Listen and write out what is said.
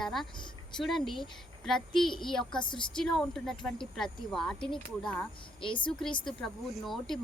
చూడండి, ప్రతి ఈ యొక్క సృష్టిలో ఉంటున్నటువంటి ప్రతి వాటిని కూడా యేసుక్రీస్తు ప్రభువు నోటి.